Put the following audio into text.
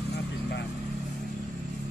น่ากินมาก